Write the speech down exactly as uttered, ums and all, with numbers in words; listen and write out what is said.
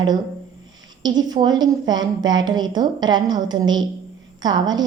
ఇది folding fan బ్యాటరీతో run అవుతుంది. కావాలి.